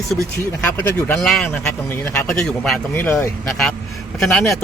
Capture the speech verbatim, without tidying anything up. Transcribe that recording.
มิตซูบิชินะครับก็จะอยู่ด้านล่างนะครับ ตรงนี้นะครับก็จะอยู่ประมาณตรงนี้เลยนะครับ เพราะฉะนั้นเนี่ย